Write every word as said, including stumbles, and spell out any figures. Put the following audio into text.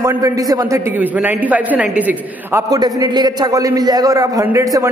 एक सौ बीस से एक सौ तीस के बीच में, पचानवे से छियानवे आपको डेफिनेटली एक अच्छा कॉलेज मिल जाएगा। और आप सौ से।